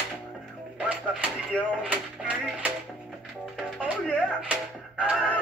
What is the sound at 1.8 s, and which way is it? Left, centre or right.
Music, right.